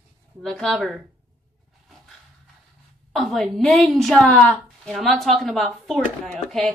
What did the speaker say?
The cover of a ninja. And I'm not talking about Fortnite, okay?